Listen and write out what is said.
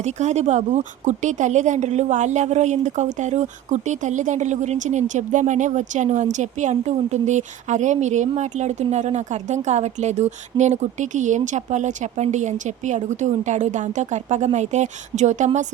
అది కాదు బాబు, కుట్టి తల్లిదండ్రులు వాళ్ళెవరో ఎందుకు అవుతారు? కుట్టి తల్లిదండ్రుల గురించి నేను చెప్దామనే వచ్చాను అని చెప్పి అంటూ ఉంటుంది. అరే మీరేం మాట్లాడుతున్నారో నాకు అర్థం కావట్లేదు, నేను కుట్టికి ఏం చెప్పాలో చెప్పండి అని చెప్పి అడుగుతూ ఉంటాడు. దాంతో కర్పగం అయితే జ్యోతమ్మ.